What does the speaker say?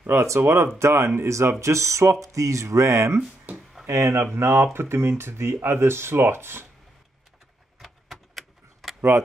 Right, so what I've done is I've just swapped these RAM and I've now put them into the other slots. Right,